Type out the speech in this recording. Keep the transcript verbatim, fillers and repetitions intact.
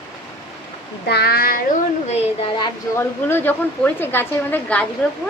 দারুণ ওয়েদার। আর জলগুলো যখন পড়েছে গাছের মধ্যে, গাছগুলো পুরো।